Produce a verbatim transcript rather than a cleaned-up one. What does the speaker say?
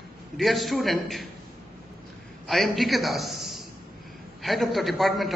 Dear student, I am D K Das, head of the Department.